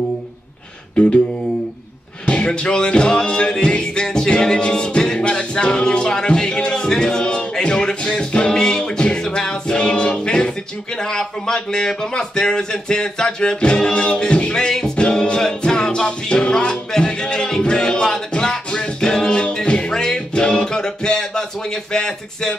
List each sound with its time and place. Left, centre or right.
2.2 s speech: left
3.6 s music: left
12.1 s speech: centre
15.0 s music: left